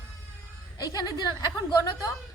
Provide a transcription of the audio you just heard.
এইখানে দিলাম। এখন গণত।